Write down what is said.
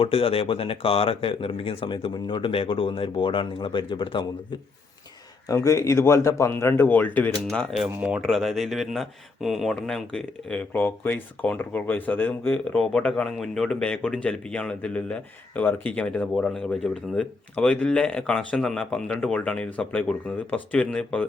അതേപോലെ തന്നെ കാറൊക്കെ നിർമ്മിക്കുന്ന സമയത്ത് മുന്നോട്ടും ബാക്കോട്ടും പോകുന്ന ഒരു ബോർഡാണ് നിങ്ങളെ പരിചയപ്പെടുത്താൻ പോകുന്നത്. നമുക്ക് ഇതുപോലത്തെ 12 വോൾട്ട് വരുന്ന മോട്ടർ, അതായത് ഇതിൽ വരുന്ന മോട്ടറിനെ നമുക്ക് clock wise, counter clock wise, അതായത് നമുക്ക് റോബോട്ടൊക്കെ ആണെങ്കിൽ മുന്നോട്ടും ബാക്കോട്ടും ചലിപ്പിക്കാനുള്ള ഇതിലുള്ള വർക്ക് ചെയ്യാൻ പറ്റുന്ന ബോർഡാണ് നിങ്ങൾ പരിചയപ്പെടുത്തുന്നത്. അപ്പോൾ ഇതിലെ കണക്ഷൻ എന്ന് പറഞ്ഞാൽ 12 വോൾട്ടാണ് ഇത് സപ്ലൈ കൊടുക്കുന്നത്. ഫസ്റ്റ് വരുന്നത്.